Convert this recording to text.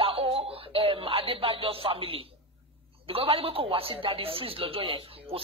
Own Adébáyọ̀ family, because bá yẹ pé kò wá sí Daddy Freeze lọ́jọ́ yẹn, kò.